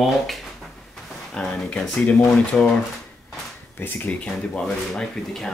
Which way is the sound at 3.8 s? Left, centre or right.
Left.